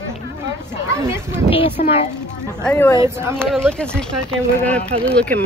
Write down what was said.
ASMR. Anyways, I'm gonna look at TikTok and we're gonna probably look at.